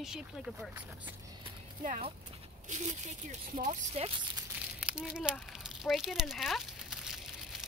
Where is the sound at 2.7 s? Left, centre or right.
Right.